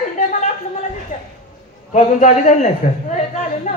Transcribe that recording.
मला वाटलं मला विचार. तू अजून जागी झाली नाहीस का? होय, झालं ना.